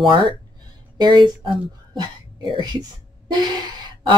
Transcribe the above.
Weren't Aries. Aries.